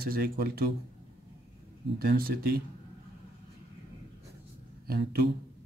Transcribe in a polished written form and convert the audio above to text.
Is equal to density into.